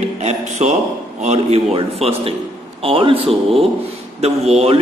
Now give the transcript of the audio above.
Absorbed or evolved, first thing. Also, the volume.